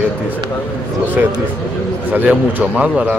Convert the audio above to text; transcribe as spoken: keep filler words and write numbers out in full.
E T I S, los C E T I S, salía mucho más barato.